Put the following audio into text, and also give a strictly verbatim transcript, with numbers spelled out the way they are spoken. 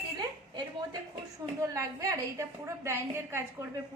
দিলে এর মধ্যে খুব সুন্দর লাগবে। আর এইটা পুরো ব্লাইন্ডের কাজ করবে।